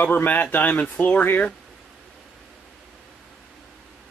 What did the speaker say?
Rubber mat diamond floor here.